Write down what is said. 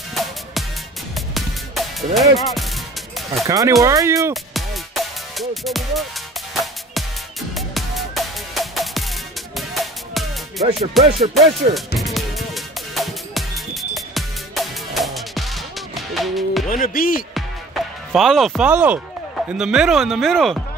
Arkani, where are you? Pressure, pressure, pressure. Wanna beat. Follow, follow. In the middle, in the middle.